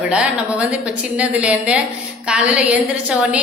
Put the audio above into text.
விட நம்ம வந்து இப்போ சின்னதுலேருந்தே காலையில் எழுந்திரிச்ச உடனே.